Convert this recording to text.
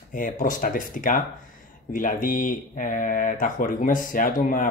προστατευτικά, δηλαδή τα χορηγούμε σε άτομα.